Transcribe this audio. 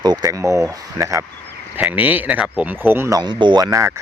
ปลูกแตงโมนะครับ แห่งนี้นะครับผมโค้งหนองบัวนาค